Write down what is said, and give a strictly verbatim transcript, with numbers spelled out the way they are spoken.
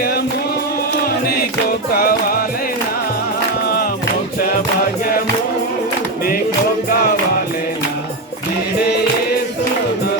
నీకు కావాలేనా? మోక్ష భాగ్యము నీకు కావాలేనా? నేడే యేసును.